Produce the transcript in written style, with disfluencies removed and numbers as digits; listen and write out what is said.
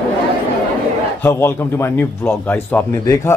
Welcome to my new vlog guys. तो आपने देखा।